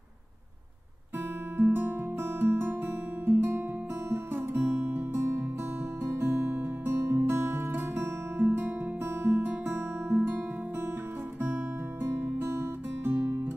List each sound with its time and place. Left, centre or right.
1.6 s guitar: right
4.1 s music: right
9.8 s guitar: right
11.4 s music: right